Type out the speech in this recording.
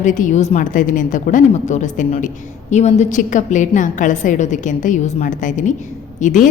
ರೀತಿ ಯೂಸ್ ಮಾಡ್ತಾಯಿದ್ದೀನಿ ಅಂತ ಕೂಡ ನಿಮಗೆ ತೋರಿಸ್ತೀನಿ ನೋಡಿ. ಈ ಒಂದು ಚಿಕ್ಕ ಪ್ಲೇಟ್ನ ಕಳಸ ಇಡೋದಕ್ಕೆ ಅಂತ ಯೂಸ್ ಮಾಡ್ತಾಯಿದ್ದೀನಿ. ಇದೇ.